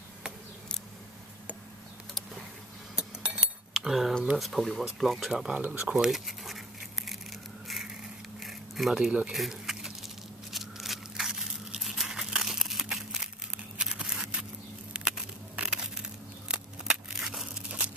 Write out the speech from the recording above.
That's probably what's blocked up. That looks quite muddy looking.